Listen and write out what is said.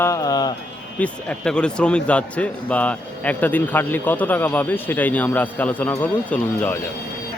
Piece একটা করে শ্রমিক যাচ্ছে বা একটা দিন খাটলে কত টাকা পাবে সেটাই নিয়ে আমরা আজকে আলোচনা করব। চলুন যাওয়া যাক।